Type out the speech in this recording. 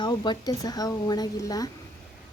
ಯಾವ ಬಟ್ಟೆ ಸಹ ಒಣಗಿಲ್ಲ.